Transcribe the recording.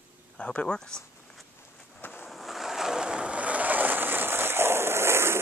I hope it works.